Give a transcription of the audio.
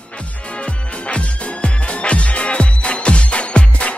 (no speech)